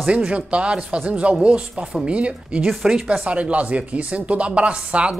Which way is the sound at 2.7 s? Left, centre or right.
Centre.